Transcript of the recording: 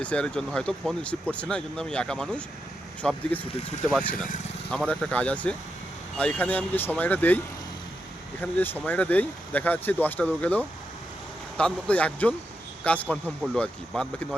এসআইআরের জন্য হয়তো ফোন রিসিভ করছে না, এই জন্য আমি একা মানুষ সব দিকে ছুটতে পারছি না, আমার একটা কাজ আছে। আর এখানে আমি যে সময়টা দেই, দেখা যাচ্ছে 10টা লোক এলো, তার মধ্যে একজন কাজ কনফার্ম করলো আর কি, বাদ বাকি 9।